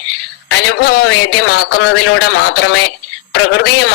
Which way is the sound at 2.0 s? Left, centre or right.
Left.